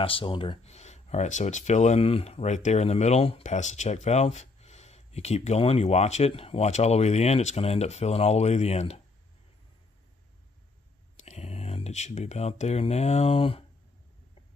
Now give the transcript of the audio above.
Cylinder. All right, so it's filling right there in the middle, past the check valve. You keep going, you watch it, watch all the way to the end. It's going to end up filling all the way to the end. And it should be about there now.